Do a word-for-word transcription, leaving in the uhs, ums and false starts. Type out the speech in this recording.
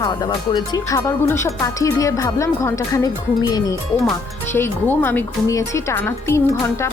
খাওয়া দাওয়া করেছি। খাবারগুলো সব পাঠিয়ে দিয়ে ভাবলাম ঘন্টাখানেক ঘুমিয়ে নিই। ওমা, সেই ঘুম আমি ঘুমিয়েছি টানা তিন ঘন্টা।